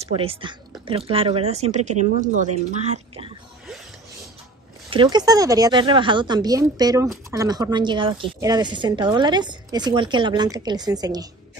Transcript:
Por esta. Pero claro, ¿verdad? Siempre queremos lo de marca. Creo que esta debería haber rebajado también, pero a lo mejor no han llegado aquí. Era de $60. Es igual que la blanca que les enseñé.